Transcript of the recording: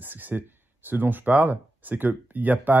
C'est ce dont je parle, c'est qu'il n'y a pas.